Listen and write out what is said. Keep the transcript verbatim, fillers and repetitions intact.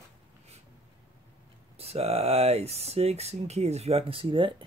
Size six and kids, if y'all can see that.